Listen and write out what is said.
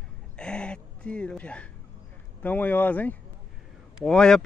É tilápia. Tamanhosa, hein? Olha.